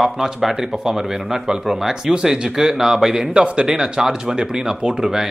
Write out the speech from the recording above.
Top notch battery performer வேணும்னா 12 Pro Max. யூசேஜுக்கு நான் by the end of the day நான் charge வந்து எப்படி நான் போட்டுருவேன்.